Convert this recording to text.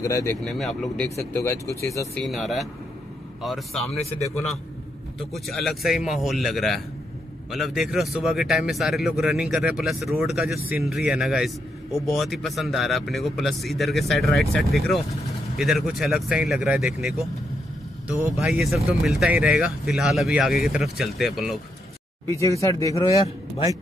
लग रहा है देखने में, आप लोग देख सकते हो गाइस कुछ ऐसा सीन आ रहा है। और सामने से देखो ना तो कुछ अलग सा ही माहौल लग रहा है। मतलब देख रहे हो सुबह के टाइम में सारे लोग रनिंग कर रहे हैं, प्लस रोड का जो सीनरी है ना गाइस वो बहुत ही पसंद आ रहा है अपने को। प्लस इधर के side right side देख रहे हो, इधर कुछ अलग सा ही लग रहा है देखने को। तो भाई ये सब तो मिलता ही रहेगा। फिलहाल अभी आगे की तरफ चलते हैं अपन लोग। पीछे के साइड देख रहे हो यार भाई।